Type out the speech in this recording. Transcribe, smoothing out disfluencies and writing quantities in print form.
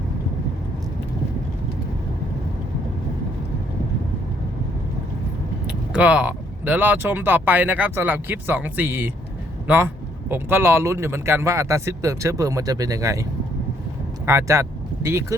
ก็เดี๋ยวรอชมต่อไปนะครับสำหรับคลิป 24 เนาะผมก็รอลุ้นอยู่เหมือนกันว่าอัตราสิ้นเปลืองเชื้อเพลิงมันจะเป็นยังไง อาจจะดีขึ้น